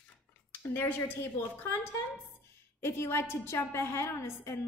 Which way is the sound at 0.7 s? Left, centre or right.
Left.